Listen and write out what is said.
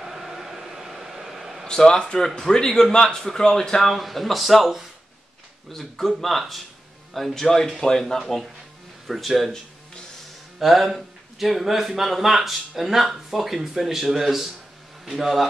So after a pretty good match for Crawley Town and myself, it was a good match. I enjoyed playing that one for a change. Jamie Murphy, man of the match, and that fucking finish of his, you know, that